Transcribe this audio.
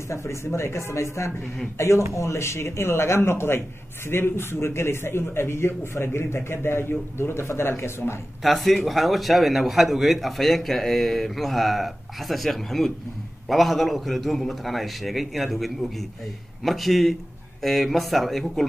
Fadhiisnimada ay ka samaystaan iyadoo oon la sheegin in laga noqday, sidee bay u suuragelaysaa inuu Abiye uu faragelinta ka daayo dowladda federaalka ee Soomaaliya? Taasi waxaan uga jawaabaynaa, waxaad ogeyd afhayeenka muxuu ahaa Xasan Sheekh Maxamuud laba hadal oo kala duwan buu mataqaanaa sheegay, inaad ogeyd ma ogyihi. Markii Masar ay ku kulmeen.